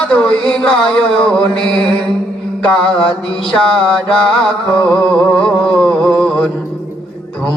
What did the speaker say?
দুই নয়নে কাঁদি সারাক্ষণ।